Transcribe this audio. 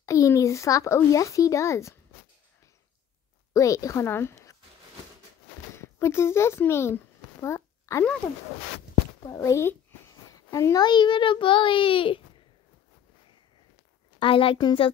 He needs a slap. Oh, yes, he does. Wait, hold on. What does this mean? What? I'm not a bully. I'm not even a bully. I like to insult.